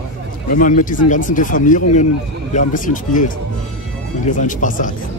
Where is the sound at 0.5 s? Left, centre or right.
Left.